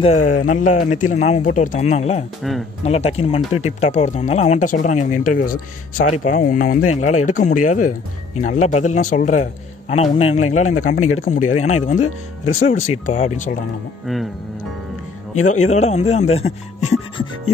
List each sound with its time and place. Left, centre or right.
0.0 s speech: left
6.8 s speech: left
7.2 s speech: left
10.4 s speech: left
11.1 s speech: left
15.4 s speech: left